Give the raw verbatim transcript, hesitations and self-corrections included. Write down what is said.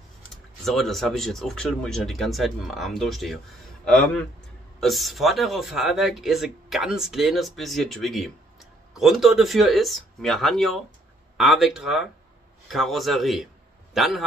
So, das habe ich jetzt aufgestellt, muss ich nicht die ganze Zeit mit dem Arm durchstehe. Ähm, das vordere Fahrwerk ist ein ganz kleines bisschen tricky. Grund dafür ist, wir haben ja A-Vectra Karosserie. Dann